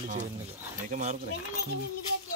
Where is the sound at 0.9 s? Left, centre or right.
Right.